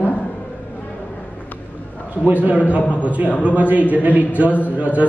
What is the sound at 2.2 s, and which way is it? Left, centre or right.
A man's voice, right.